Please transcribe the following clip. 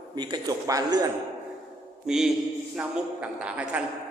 มีกระจกบานเลื่อน มีหน้ามุกต่างๆ ให้ท่าน